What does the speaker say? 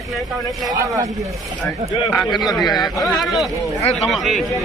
આ કેટલા થયા? એ તમારે.